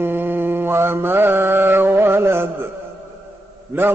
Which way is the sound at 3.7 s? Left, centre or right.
Right.